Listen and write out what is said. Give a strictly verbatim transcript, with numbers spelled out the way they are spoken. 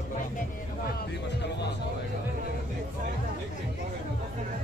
Vai bene.